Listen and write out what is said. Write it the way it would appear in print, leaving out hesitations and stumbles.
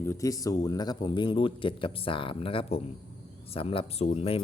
อยู่ที่0นะครับผมวิ่งรูด 7 กับ 3 นะครับผม สำหรับ 0 ไม่